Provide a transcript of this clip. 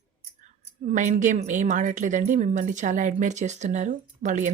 Mind game ఏం ఆడట్లేదండి, మిమ్మల్ని చాలా అడ్మైర్ చేస్తున్నారు వాళ్ళు.